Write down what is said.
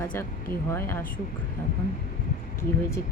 যাক কী হয়, আসুক এখন কি হয়েছে।